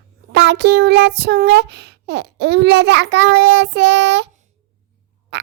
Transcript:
পাখিগুলোর সঙ্গে এগুলো রাখা হয়েছে।